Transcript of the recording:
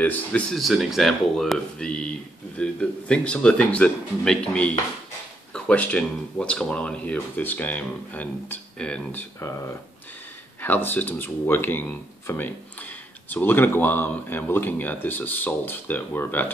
This is an example of the thing, some of the things that make me question what's going on here with this game and how the system's working for me. So we're looking at Guam, and we're looking at this assault that we're about to